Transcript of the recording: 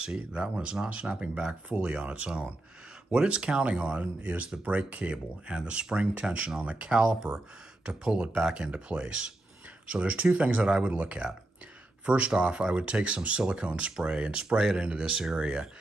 See, that one is not snapping back fully on its own. What it's counting on is the brake cable and the spring tension on the caliper to pull it back into place. So there's two things that I would look at. First off, I would take some silicone spray and spray it into this area.